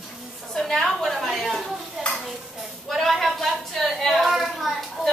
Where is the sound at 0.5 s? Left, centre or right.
Centre.